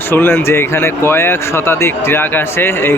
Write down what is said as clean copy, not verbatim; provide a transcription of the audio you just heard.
শুনলেন যে এখানে কয়েক শতাধিক ট্রাক আসে এই।